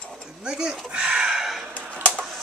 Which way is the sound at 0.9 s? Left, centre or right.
Centre.